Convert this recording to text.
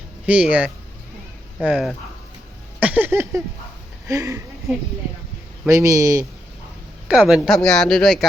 พี่ไง เออ ไม่มี ก็เหมือนทำงานด้วยกัน